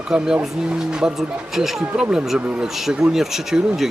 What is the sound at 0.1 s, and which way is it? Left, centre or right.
Speech, centre.